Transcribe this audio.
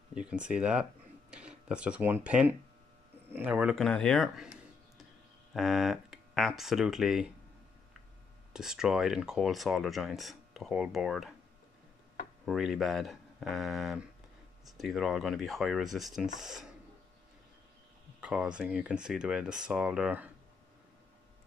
You can see that. That's just one pin that we're looking at here. Absolutely destroyed in cold solder joints, the whole board. Really bad. So these are all going to be high resistance, causing, you can see the way the solder